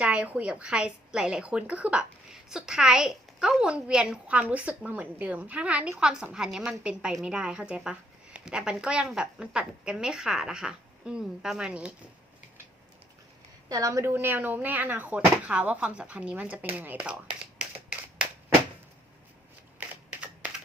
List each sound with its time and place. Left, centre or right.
0.0 s speech: centre
13.7 s a woman's voice: right
14.1 s speech: right; by 17.7 s centre
19.9 s a sound: centre